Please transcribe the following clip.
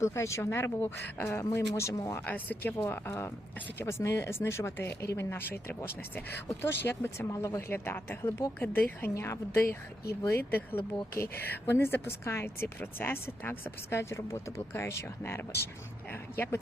Блукаючого нерву ми можемо суттєво знижувати рівень нашої тривожності. Отож, як би це мало виглядати? Глибоке дихання, вдих і видих глибокий, вони запускають ці процеси, так, запускають роботу блукаючого нерву. Як би